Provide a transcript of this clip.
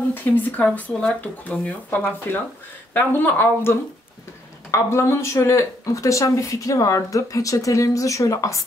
Bunu temizlik arabası olarak da kullanıyor falan filan. Ben bunu aldım. Ablamın şöyle muhteşem bir fikri vardı. Peçetelerimizi şöyle.